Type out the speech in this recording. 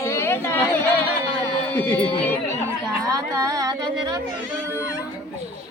తాత దశరథుడు.